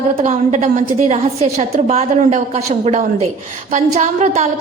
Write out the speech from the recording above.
జాగ్రత్తగా ఉండడం మంచిది. రహస్య శత్రు బాధలు ఉండే అవకాశం కూడా ఉంది. పంచామృతాలతో.